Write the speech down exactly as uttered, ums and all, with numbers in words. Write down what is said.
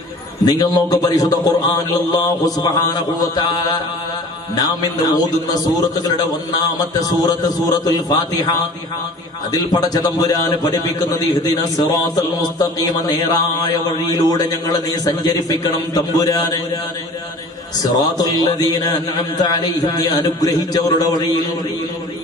നിങ്ങൾ നോക്ക്, പരിശുദ്ധ ഖുർആനിൽ അല്ലാഹു സുബ്ഹാനഹു വ തആല നാം ഇന്ന് ഓതുന്ന സൂറത്തുകളുടെ ഒന്നാമത്തെ സൂറത്ത് സൂറത്തുൽ ഫാത്തിഹ. അതിൽ പടച്ച തമ്പുരാന് പഠിപ്പിക്കുന്നത് ഇഹ്ദിന സിറാത്തൽ മുസ്തഖീമ, നേരായ വഴിയിലൂടെ ഞങ്ങളെ നീ സഞ്ചരിപ്പിക്കണം തമ്പുരാനെ. സിറാത്തുൽ ലദീന അൻഅംത അലൈഹിം, നീ അനുഗ്രഹിച്ചവരുടെ വഴിയിൽ.